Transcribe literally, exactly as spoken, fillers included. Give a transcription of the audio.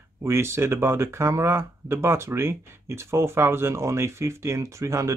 We said about the camera, the battery, it's four thousand on A fifty and three hundred.